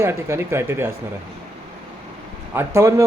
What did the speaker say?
या ठिकाणी क्रायटेरिया असणार आहे. 58व्या.